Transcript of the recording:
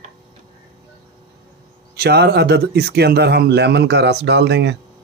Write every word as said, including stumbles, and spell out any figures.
चार अदद इसके अंदर हम लेमन का रस डाल देंगे।